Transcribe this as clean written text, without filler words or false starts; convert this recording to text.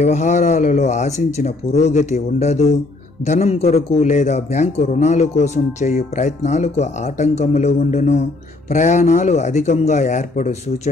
వ్యవహారాలలో ఆశించిన పురోగతి ఉండదు. ధనం కొరకు లేదా బ్యాంకు రుణాల కోసం చేయు ప్రయత్నాలకు ఆటంకములు ఉండును. ప్రయాణాలు అధికంగా ఏర్పడు సూచన.